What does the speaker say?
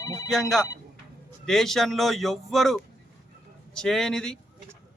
ముఖ్యంగా దేశంలో ఎవ్వరు చేయనిది.